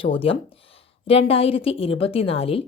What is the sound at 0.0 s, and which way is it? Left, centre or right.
A woman's voice, left.